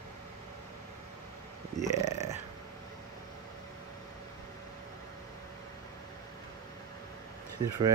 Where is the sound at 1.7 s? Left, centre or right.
Left.